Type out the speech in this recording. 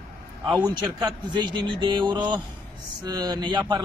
Au încercat zeci de mii de euro să ne ia.